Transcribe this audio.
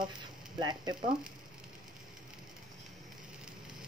Of black pepper.